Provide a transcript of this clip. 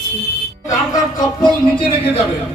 যার যার চপ্পল নিচে রেখে যাবে।